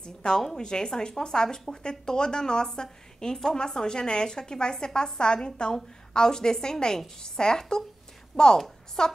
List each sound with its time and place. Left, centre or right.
0.0 s speech: left